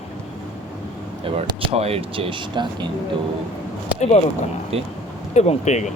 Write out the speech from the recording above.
এবার ছয়ের চেষ্টা, কিন্তু এবারও মুহূর্তে এবং পেয়ে গেল।